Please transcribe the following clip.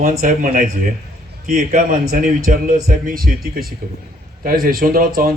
चव्हाण साहेब म्हणायचे की एका माणसाने विचारलं, साहेब, मी शेती कशी करू? त्यावेळेस यशवंतराव चव्हाण.